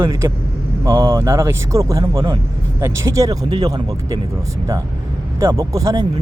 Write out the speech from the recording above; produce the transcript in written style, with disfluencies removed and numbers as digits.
이렇게 나라가 시끄럽고 하는 거는 일단 체제를 건들려고 하는 거기 때문에 그렇습니다. 일단 먹고 사는.